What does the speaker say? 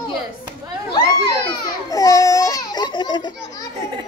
Yes.